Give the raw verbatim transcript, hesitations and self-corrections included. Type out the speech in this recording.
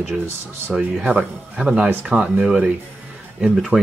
So you have a have a nice continuity in between.